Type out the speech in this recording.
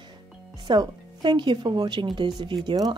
So thank you for watching this video.